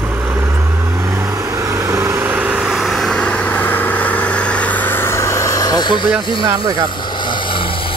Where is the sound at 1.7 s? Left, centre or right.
Right.